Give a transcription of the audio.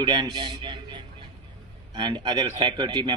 Students and other faculty.